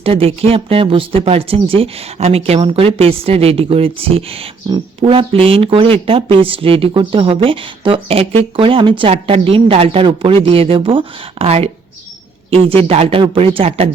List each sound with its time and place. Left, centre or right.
0.0 s speech: right